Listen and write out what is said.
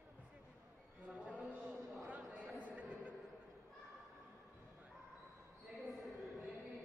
Na borilištu 2 neka se pripremi.